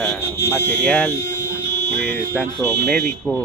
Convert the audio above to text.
Material, tanto médico.